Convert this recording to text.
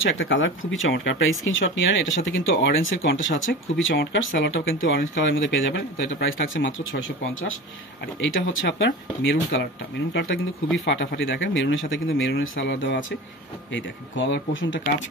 একটা কালার খুবই চমৎকার, আপনারা স্ক্রিনশট নিয়ে নেন। এটার সাথে কিন্তু অরেঞ্জের কন্ট্রাস্ট আছে, খুবই চমৎকার। সালোয়ারটাও কিন্তু অরেঞ্জ কালারের মধ্যে পেয়ে যাবেন। তো এটা প্রাইস থাকছে মাত্র 650। আর এইটা হচ্ছে আপনার মেরুন কালারটা, মেরুন কালারটা কিন্তু খুবই ফাটাফাটি দেখেন, মেরুনের সাথে কিন্তু মেরুনের সালোয়ার দেওয়া আছে। এই দেখেন গলার পোর্শনটা কাজ।